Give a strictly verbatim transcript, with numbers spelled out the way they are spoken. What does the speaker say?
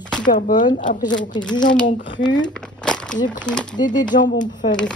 Super bonne. Après, j'ai repris du jambon cru. J'ai pris des dés de jambon pour faire des